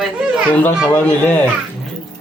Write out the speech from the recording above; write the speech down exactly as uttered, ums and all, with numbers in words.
তোমরা সবাই মিলে।